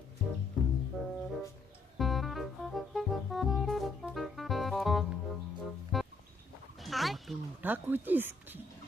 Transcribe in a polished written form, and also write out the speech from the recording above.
ঘটনাটা কইতিস কি?